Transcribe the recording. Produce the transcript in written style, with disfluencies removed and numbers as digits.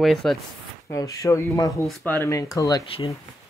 Anyways, I'll show you my whole Spider-Man collection.